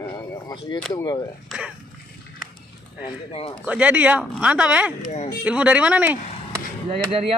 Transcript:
Masuk YouTube nggak ya? Kok jadi ya? Mantap ya? Ilmu dari mana nih? Belajar dari.